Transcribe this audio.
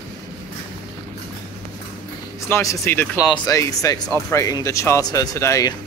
It's nice to see the Class 86 operating the charter today.